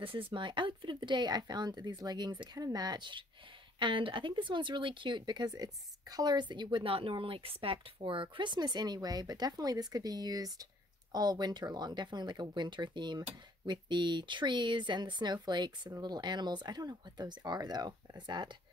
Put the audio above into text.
This is my outfit of the day. I found these leggings that kind of matched. And I think this one's really cute because it's colors that you would not normally expect for Christmas anyway, but definitely this could be used all winter long. Definitely like a winter theme with the trees and the snowflakes and the little animals. I don't know what those are though. Is that?